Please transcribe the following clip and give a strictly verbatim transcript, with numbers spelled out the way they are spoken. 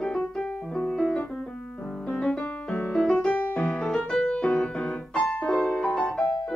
(no speech)